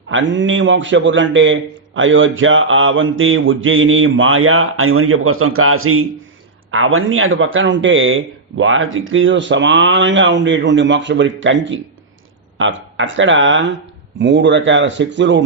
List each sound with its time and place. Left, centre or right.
0.1 s a man's voice: right
2.0 s mantra: right
6.7 s a man's voice: right